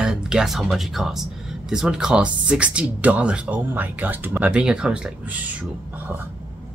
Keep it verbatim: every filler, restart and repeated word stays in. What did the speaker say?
And guess how much it costs? This one costs sixty dollars. Oh my gosh, dude, my bank account is like, shoot, huh.